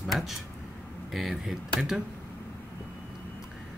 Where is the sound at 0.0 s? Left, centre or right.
Centre.